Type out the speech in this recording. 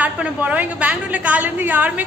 Start பண்ண போறோம். எங்க பெங்களூர்ல காலையில இருந்து யாருமே